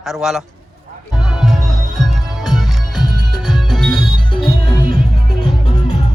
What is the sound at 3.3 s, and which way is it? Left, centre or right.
Music, centre.